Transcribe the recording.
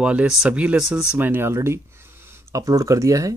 वाले सभी लेसन्स मैंने ऑलरेडी अपलोड कर दिया है।